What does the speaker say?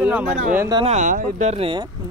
ఏందన్నా ఇద్దరిని?